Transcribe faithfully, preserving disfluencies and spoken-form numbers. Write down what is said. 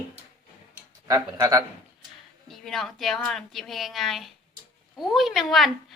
ครับเหมือนครับครับ นี่พี่น้องแจ่วห่าน้ำจิ้มให้ง่ายๆอุ้ยแมงวัน